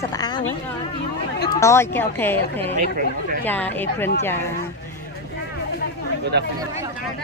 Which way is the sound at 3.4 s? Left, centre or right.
Centre.